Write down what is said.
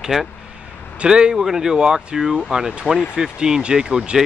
Kent. Today we're going to do a walkthrough on a 2015 Jayco J.